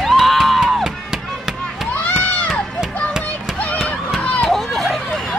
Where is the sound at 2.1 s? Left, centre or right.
Left.